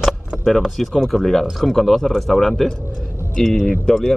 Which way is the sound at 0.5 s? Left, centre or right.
Centre.